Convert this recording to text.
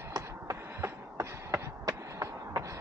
(no speech)